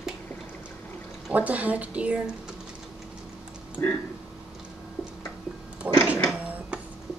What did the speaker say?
What the heck, dear? Pork chop.